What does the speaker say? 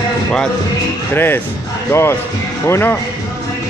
4, 3, 2, 1.